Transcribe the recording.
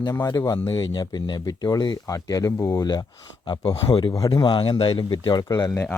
കുഞ്ഞന്മാർ വന്നു കഴിഞ്ഞാൽ പിന്നെ ബിറ്റോള് ആട്ടിയാലും പോവില്ല. അപ്പോൾ ഒരുപാട് മാങ്ങ എന്തായാലും ബിറ്റോൾക്കുള്ള തന്നെ.